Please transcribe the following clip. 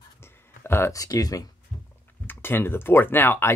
Excuse me, 10 to the fourth. Now, I